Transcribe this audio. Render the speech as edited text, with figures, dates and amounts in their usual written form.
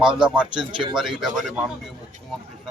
Malda merchant chamber এই ব্যাপারে মাননীয় মুখ্যমন্ত্রীর।